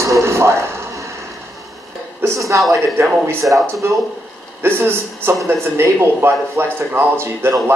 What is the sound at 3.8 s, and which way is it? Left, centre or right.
A man's voice, right.